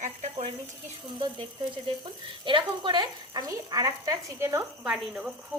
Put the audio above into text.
একটা করে নিচ্ছি, কি সুন্দর দেখতে হয়েছে দেখুন। এরকম করে আমি আর একটা চিকেনও বানিয়ে নেবো। খুব।